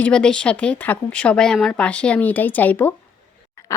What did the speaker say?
আশীর্বাদের সাথে থাকুক সবাই আমার পাশে, আমি এটাই চাইবো।